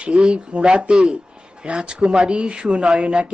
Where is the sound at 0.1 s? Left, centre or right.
Right.